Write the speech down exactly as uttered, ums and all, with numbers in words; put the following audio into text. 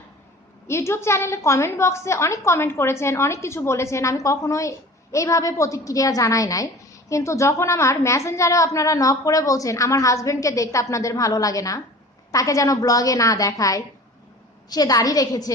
YouTube চ্যানেলে comment বক্সে অনেক কমেন্ট করেছেন, অনেক কিছু বলেছেন, আমি কখনোই এইভাবে প্রতিক্রিয়া জানাই নাই। কিন্তু যখন আমার মেসেঞ্জারেও আপনারা নক করে বলছেন আমার হাজব্যান্ডকে দেখতে আপনাদের ভালো লাগে না, তাকে যেন ব্লগে না দেখায়, সে দাঁড়িয়ে রেখেছে।